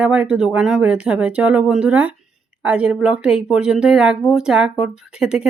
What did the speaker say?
আবার একটু দোকানেও বেরোতে হবে। চলো বন্ধুরা, আজকের ব্লগটা এই পর্যন্তই রাখবো। চা খেতে খেতে।